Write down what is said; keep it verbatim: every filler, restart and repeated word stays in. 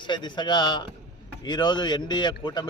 దిశగా ఈరోజు ఎన్డీఏ కూటమి.